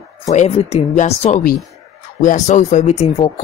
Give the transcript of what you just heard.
for everything. We are sorry. We are sorry for everything, for.